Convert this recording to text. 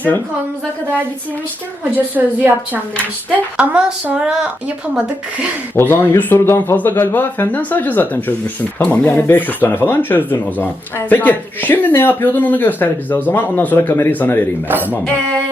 Konumuza kadar bitirmiştim. Hoca sözlü yapacağım demişti. Ama sonra yapamadık. O zaman 100 sorudan fazla galiba fenden sadece zaten çözmüşsün. Tamam, yani 500 tane falan çözdün o zaman. Peki Evet, vardır. şimdi ne yapıyordun onu göster bize o zaman. Ondan sonra kamerayı sana vereyim ben, tamam mı?